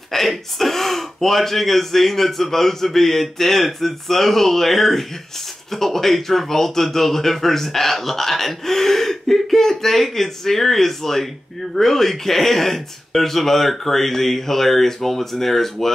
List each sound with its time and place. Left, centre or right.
0.1 s speech: centre